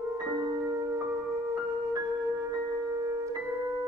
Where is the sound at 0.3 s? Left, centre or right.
Right.